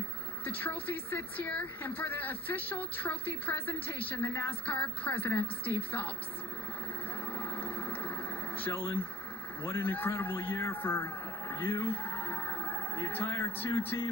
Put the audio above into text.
The trophy sits here, and for the official trophy presentation, the NASCAR president, Steve Phelps. Sheldon, what an incredible year for you, the entire two team.